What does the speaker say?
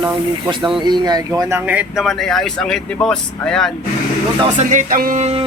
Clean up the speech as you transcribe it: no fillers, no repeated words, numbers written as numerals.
Ng cause ng ingay. Gawa ng head naman ay ayos ang head ni boss. Ayan. 2008 ang